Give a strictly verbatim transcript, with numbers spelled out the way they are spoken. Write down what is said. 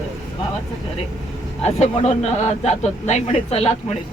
भावाचं घर आहे असं म्हणून अं, जात होत नाही म्हणे, चलाच म्हणे.